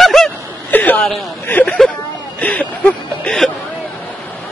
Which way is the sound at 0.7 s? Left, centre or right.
Left.